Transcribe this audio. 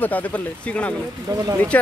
बता दे पहले सीखना नीचे।